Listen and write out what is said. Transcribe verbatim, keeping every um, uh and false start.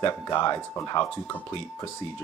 Guides on how to complete procedures.